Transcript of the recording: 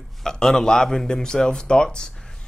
Unaliving themselves thoughts.